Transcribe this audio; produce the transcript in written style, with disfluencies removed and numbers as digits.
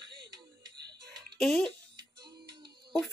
Et au